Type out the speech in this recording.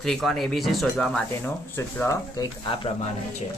ત્રિકોણ એબીસી શોધવા માટેનું સૂત્ર કંઈક આ પ્રમાણે છે.